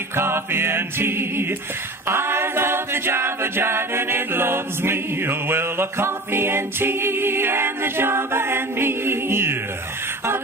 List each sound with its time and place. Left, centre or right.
0.1 s a capella: right